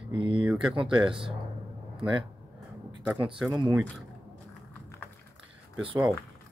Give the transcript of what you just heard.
E o que acontece, né? O que está acontecendo muito, pessoal.